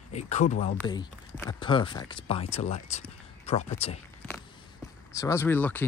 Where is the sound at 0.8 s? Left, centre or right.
Centre.